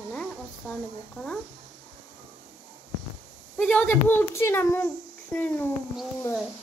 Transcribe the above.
Ne, od strane Vukana. Vidi ovdje bulčina, mulčinu, bule.